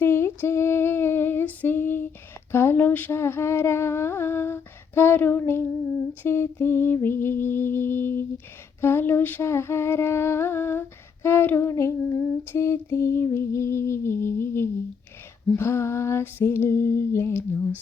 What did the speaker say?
చేసి కలుషహరా కరుణించితివి, కలుషహరా కరుణించితివి. భాసిల్లెను.